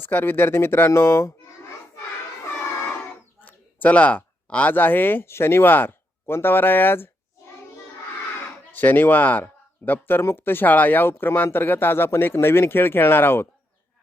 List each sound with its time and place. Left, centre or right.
0.0 s speech: left
3.4 s speech: centre
8.7 s speech: left